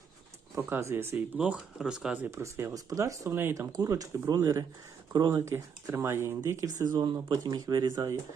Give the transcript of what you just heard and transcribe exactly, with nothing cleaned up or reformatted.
Показує свій блог, розказує про своє господарство. В неї там курочки, бролери, кролики, тримає індиків сезонно, потім їх вирізає.